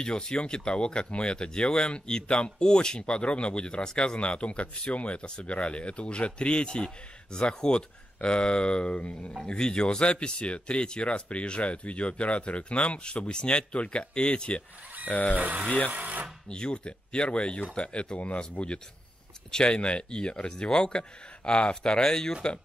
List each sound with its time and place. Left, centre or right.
0.0 s speech: centre; by 9.3 s left
9.5 s speech: left
15.0 s speech: left
15.3 s speech: right
16.4 s speech: left